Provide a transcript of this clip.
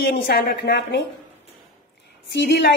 ये निशान रखना आपने। सीधी लाइन।